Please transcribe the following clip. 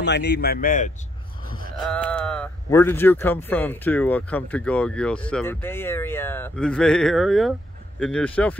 I need my meds. Where did you come from to come to Gogyo 7? The Bay Area. The Bay Area? And yourself?